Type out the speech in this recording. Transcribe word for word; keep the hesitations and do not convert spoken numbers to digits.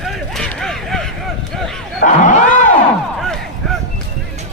ఆహా!